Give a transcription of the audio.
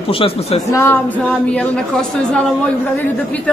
Po 6 meseci. Znam, i Jelena Kostov je znala moju gradilju da pita.